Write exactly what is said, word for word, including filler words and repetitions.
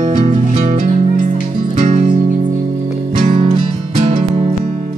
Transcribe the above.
Hey, the number of songs that actually gets in.